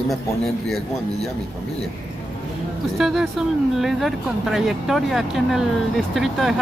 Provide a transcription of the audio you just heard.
Me pone en riesgo a mí y a mi familia. Usted es un líder con trayectoria aquí en el distrito de.